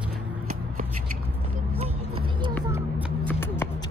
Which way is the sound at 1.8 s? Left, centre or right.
Right.